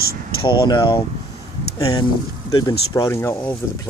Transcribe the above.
Tall now, and they've been sprouting out all over the place.